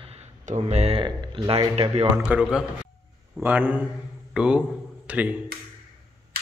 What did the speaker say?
तो मैं लाइट अभी ऑन करूँगा। 1 2 3।